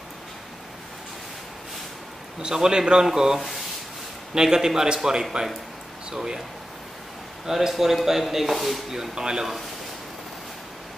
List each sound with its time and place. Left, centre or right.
2.4 s speech: centre
3.3 s speech: centre
4.3 s speech: centre
7.4 s speech: centre
8.9 s speech: centre